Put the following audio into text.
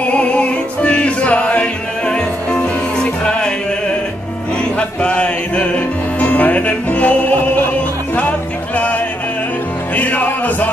Und diese eine, diese Kleine, die hat Beine, einen Mund hat die Kleine, ja, das.